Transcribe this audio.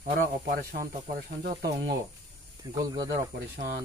Oro operation toperation joto wngo, gallbladder operation.